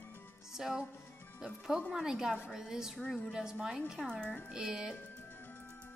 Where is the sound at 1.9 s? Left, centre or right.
Centre.